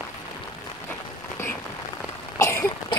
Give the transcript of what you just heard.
(no speech)